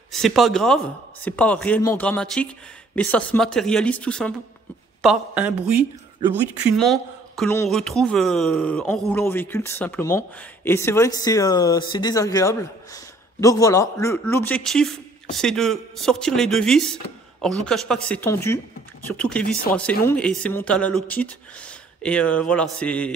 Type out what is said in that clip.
C'est pas grave, c'est pas réellement dramatique, mais ça se matérialise tout simplement par un bruit, le bruit de couinement que l'on retrouve en roulant au véhicule tout simplement. Et c'est vrai que c'est désagréable. Donc voilà, l'objectif c'est de sortir les deux vis. Alors je vous cache pas que c'est tendu, surtout que les vis sont assez longues et c'est monté à la Loctite. Et voilà, c'est.